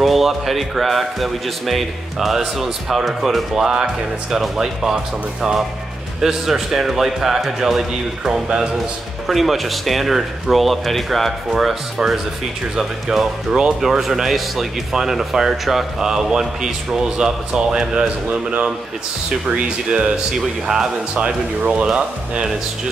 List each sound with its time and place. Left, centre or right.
0.0 s a man's voice: centre
6.2 s speech: centre
8.3 s speech: centre
9.3 s a man's voice: centre
19.4 s speech: right
20.3 s speech: centre
21.6 s speech: right